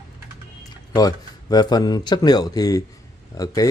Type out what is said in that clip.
Rồi, về phần chất liệu thì cái